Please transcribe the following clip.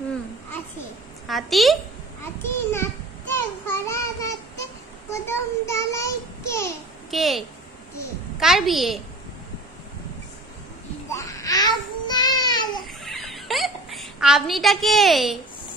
আছে। হাতি? হাতি নাচতে ঘোড়া নাচতে কদম ডালাই কে? কে? কে? কার বিয়ে? আপনার। আপনিটা কে?